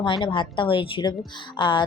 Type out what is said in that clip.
হয়নি, ভাতটা হয়েছিল। আর।